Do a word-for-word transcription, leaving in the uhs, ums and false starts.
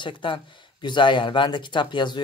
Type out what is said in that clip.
Gerçekten güzel yani. Ben de kitap yazıyorum.